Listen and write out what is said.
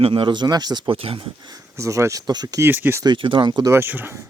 Не розженешся з потягом, зважаючи на те, що київський стоїть від ранку до вечора.